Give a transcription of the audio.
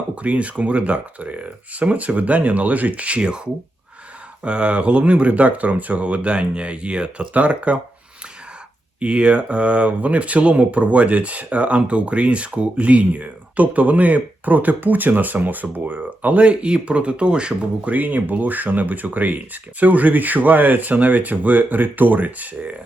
Українському редакторі. Саме це видання належить чеху. Головним редактором цього видання є татарка. І вони в цілому проводять антиукраїнську лінію. Тобто вони проти Путіна, само собою, але і проти того, щоб в Україні було щонебудь українське. Це вже відчувається навіть в риториці.